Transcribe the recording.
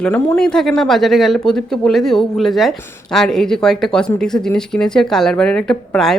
না, মনেই থাকে না বাজারে গেলে, প্রদীপকে বলে দিই, ও ভুলে যায়। আর এই যে কয়েকটা কসমেটিক্সের জিনিস কিনেছি, আর কালার বারের একটা প্রাইমার।